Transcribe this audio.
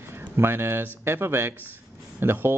Minus f of x and the whole